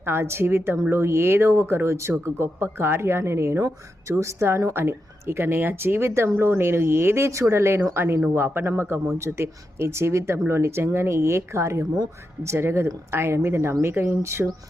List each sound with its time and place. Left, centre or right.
0.0 s speech: right